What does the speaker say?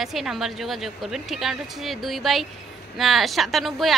আছে, এই নাম্বারে যোগাযোগ করবেন। ঠিকানাটা হচ্ছে যে 2/97।